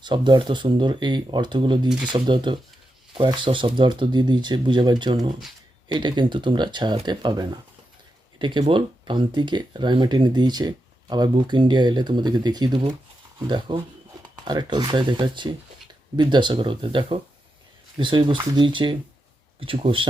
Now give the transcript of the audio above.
শব্দ অর্থ সুন্দর এই অর্থগুলো দিয়েছে, শব্দ অর্থ কয়েকশো শব্দ অর্থ দিয়ে দিয়েছে বুঝাবার জন্য। এটা কিন্তু তোমরা ছায়াতে পাবে না। এটা কেবল প্রান্তিকে রায়মার্টিনে দিয়েছে। আবার বুক ইন্ডিয়া এলে তোমাদেরকে দেখিয়ে দেবো। দেখো আরেকটা অধ্যায় দেখাচ্ছি, বিদ্যাসাগর অধ্যায়। দেখো বিষয়বস্তু দিয়েছে, কিছু কোশ্চেন।